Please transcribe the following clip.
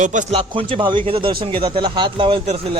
जवळपास लाखोंचे भाविक ह्याचं दर्शन घेतात, त्याला हात लावायला तरसलेलं.